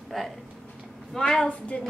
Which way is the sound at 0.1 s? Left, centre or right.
Centre.